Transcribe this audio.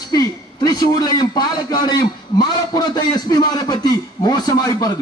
SP തൃശ്ശൂരിലെയും പാലക്കാടെയും മലപ്പുറത്തെ SP മാരെ പറ്റി മോശമായി പറഞ്ഞു.